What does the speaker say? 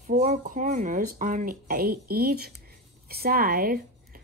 Four corners on each side.